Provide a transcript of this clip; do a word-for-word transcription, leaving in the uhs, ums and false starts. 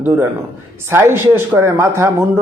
দৌড়ানো। সাই শেষ করে মাথা মুন্ড।